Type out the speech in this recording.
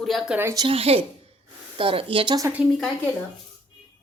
पुऱ्या करायच्या आहेत. तर याच्यासाठी मी काय केलं?